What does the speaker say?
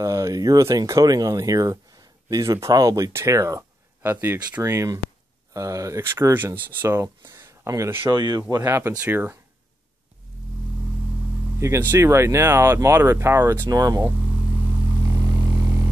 urethane coating on here, these would probably tear at the extreme excursions. So I'm going to show you what happens here. You can see right now at moderate power it's normal.